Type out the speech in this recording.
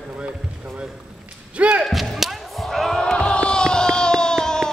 構え、構え。始め。